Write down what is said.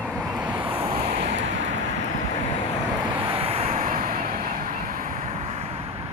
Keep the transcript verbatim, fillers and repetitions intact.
(no speech)